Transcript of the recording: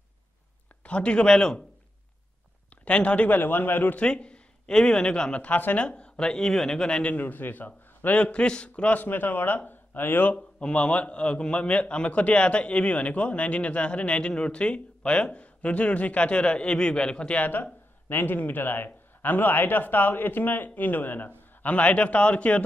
30को value, tan 30को value 1/√3, AB भनेको हामीलाई थाहा छैन र इबी भनेको 19√3 छ। र यो क्रिस क्रस मेथडबाट यो हाम्रो कति आयो त? एबी भनेको 19 जाँदाखेरि 19√3 भयो, √3 √3 काट्यो र एबी भ्यालु कति आयो त? 19 मिटर आयो। हाम्रो height of tower यतिमा इन्ड हुँदैन। हाम्रो height of tower के हो?